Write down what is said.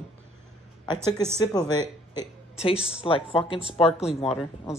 I took a sip of it. It tastes like fucking sparkling water. I was